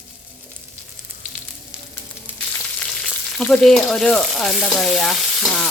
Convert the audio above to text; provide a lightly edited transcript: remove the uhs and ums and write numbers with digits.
അപ്പോൾ ഇതേ ഒരു എന്താ പറയുക,